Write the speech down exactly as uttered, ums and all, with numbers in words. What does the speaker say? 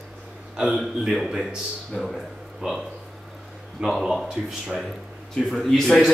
A little bit. A little bit. But not a lot. Too frustrating. Too frustrating. You say.